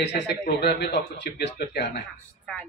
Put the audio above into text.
ऐसे ऐसे एक प्रोग्राम है, तो आपको चीफ गेस्ट करके आना है. चालेल.